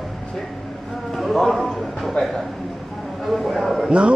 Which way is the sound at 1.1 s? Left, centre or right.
Centre.